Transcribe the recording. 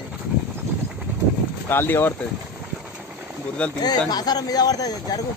కాలు దిగబడుతుంది, బురదలు దిగుతాను. మీద పడుతుంది జరుగు.